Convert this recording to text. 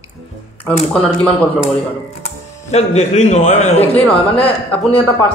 আৰু মুখখন আৰু কিমান কণ্ট্ৰল কৰিম আৰু। ইয়াক দেখলি নহয় মানে। দেখলি নহয়, মানে আপুনি এটা।